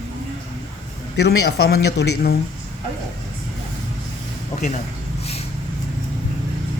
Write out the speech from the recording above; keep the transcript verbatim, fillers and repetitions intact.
Pero may afaman nga tuli, no? Ay, oo. Okay na.